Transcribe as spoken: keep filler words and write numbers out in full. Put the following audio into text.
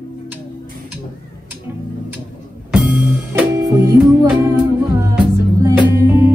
For you I was a flame.